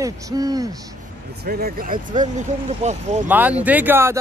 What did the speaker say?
Tschüss. Als wenn nicht umgebracht worden. Mann, Digga,